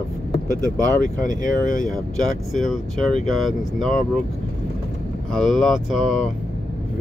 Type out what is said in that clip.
But the Barbican area, you have Jacks Hill, Cherry Gardens, Norbrook, a lot of